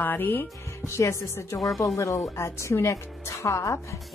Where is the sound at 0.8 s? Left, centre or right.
Left.